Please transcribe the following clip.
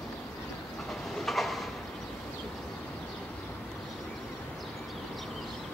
(no speech)